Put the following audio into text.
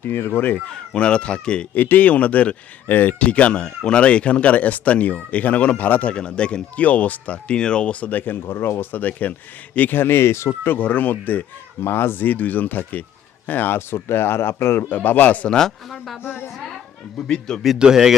টিনের ঘরে ওনারা থাকে, এটাই ওনাদের ঠিকানা। ওনারা এখানকার স্থানীয়, এখানে কোনো ভাড়া থাকে না। দেখেন কি অবস্থা, টিনের অবস্থা দেখেন, ঘরের অবস্থা দেখেন। এখানে এই ছোট্ট ঘরের মধ্যে মা ঝি দুইজন থাকে। হ্যাঁ, আর ছোট্ট, আর আপনার বাবা আছে না? আমার বাবা আছে। বৃদ্ধ হয়ে গেছে।